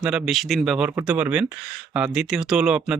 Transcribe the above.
আপনারা বেশি দিন ব্যবহার করতে পারবেন। আর দ্বিতীয়ত হলো আপনাদের।